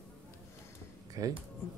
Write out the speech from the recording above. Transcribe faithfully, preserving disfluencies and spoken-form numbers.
Ok.